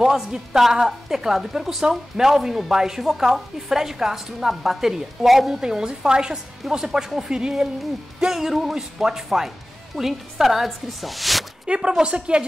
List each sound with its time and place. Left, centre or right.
0.0 s a woman's voice: centre
5.6 s a woman's voice: centre
11.6 s a woman's voice: right